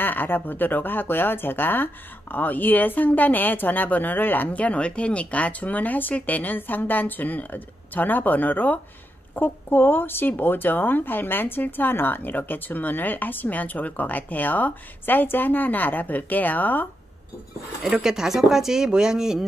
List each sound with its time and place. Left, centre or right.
0.0 s speech: left
17.8 s speech: centre